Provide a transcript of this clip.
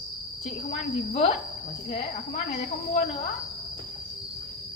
Chị không ăn thì vớt, bảo chị thế, không ăn thì không mua nữa.